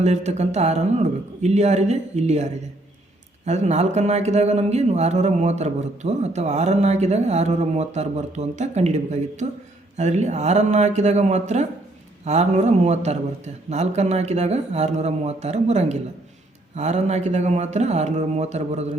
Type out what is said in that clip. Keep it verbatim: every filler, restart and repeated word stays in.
ಇರ್ತಕ್ಕಂಥ ಆರನ್ನು ನೋಡಬೇಕು. ಇಲ್ಲಿ ಆರಿದೆ, ಇಲ್ಲಿ ಆರಿದೆ. ಆದರೆ ನಾಲ್ಕನ್ನು ಹಾಕಿದಾಗ ನಮಗೆ ಆರುನೂರ ಮೂವತ್ತಾರು ಬರುತ್ತೋ ಅಥವಾ ಆರನ್ನು ಹಾಕಿದಾಗ ಆರುನೂರ ಮೂವತ್ತಾರು ಬರುತ್ತೋ ಅಂತ ಕಂಡುಹಿಡಬೇಕಾಗಿತ್ತು. ಅದರಲ್ಲಿ ಆರನ್ನು ಹಾಕಿದಾಗ ಮಾತ್ರ ಆರುನೂರ ಮೂವತ್ತಾರು ಬರುತ್ತೆ, ನಾಲ್ಕನ್ನು ಹಾಕಿದಾಗ ಆರುನೂರ ಮೂವತ್ತಾರು ಬರೋಂಗಿಲ್ಲ. ಆರನ್ನು ಹಾಕಿದಾಗ ಮಾತ್ರ ಆರುನೂರ ಮೂವತ್ತಾರು ಬರೋದ್ರಿಂದ.